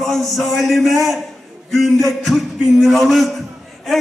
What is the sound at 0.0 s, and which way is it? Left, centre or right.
A man's voice, centre.